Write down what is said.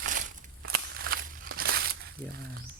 Yan.